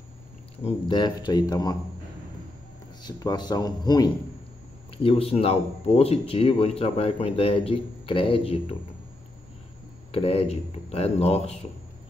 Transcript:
Um déficit aí, tá uma situação ruim. E o sinal positivo, a gente trabalha com a ideia de crédito. Crédito, tá? É nosso.